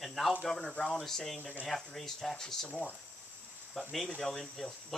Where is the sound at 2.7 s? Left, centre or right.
Left.